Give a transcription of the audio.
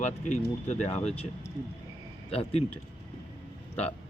এই মুহূর্তে দেওয়া হয়েছে তিনটে। তা।